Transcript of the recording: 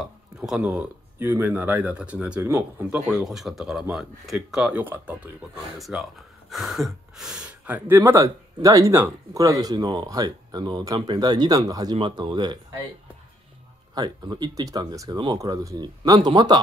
他の有名なライダーたちのやつよりも本当はこれが欲しかったから、まあ結果良かったということなんですが。はい。で、また第2弾、くら寿司の、はい、キャンペーン第2弾が始まったので、はい、行ってきたんですけども、くら寿司に。なんとまた。